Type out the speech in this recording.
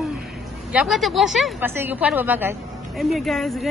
Y ap rete branche, paske yo pral wè bagay. Ebyen guys.